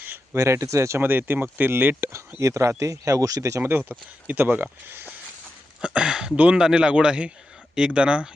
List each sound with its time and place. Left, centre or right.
0.3 s speech: right
1.0 s speech: right
2.1 s speech: right
3.6 s speech: right
5.8 s a man's voice: centre